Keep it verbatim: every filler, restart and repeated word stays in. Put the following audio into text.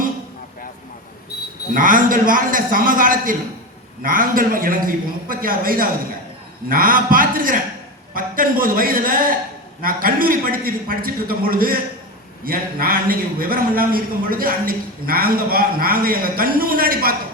நாங்கள் வாழ்ந்த சமகாலத்தில் நாங்கள் வ- எனக்கு இப்போ முப்பத்தி ஆறு வயது ஆகுதுங்க. நான் பார்த்துருக்கிறேன். பத்தொன்பது வயதுல நான் கல்லூரி படித்து படிச்சுட்டு இருக்கும் பொழுது, என் நான் அன்னைக்கு விவரம் இல்லாமல் இருக்கும் பொழுது, அன்னைக்கு நாங்க வா நாங்க எங்க கண்ணு முன்னாடி பார்த்தோம்.